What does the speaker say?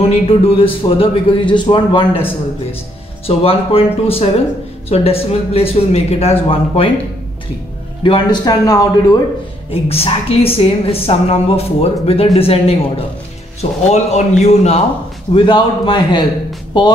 No need to do this further because you just want one decimal place. So 1.27, so decimal place will make it as 1.3. Do you understand now how to do it? Exactly same as sum number 4 with a descending order. So all on you now without my help. Pause.